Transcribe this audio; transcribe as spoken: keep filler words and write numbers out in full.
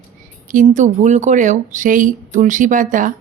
কিন্তু ভুল করেও সেই তুলসী পাতা।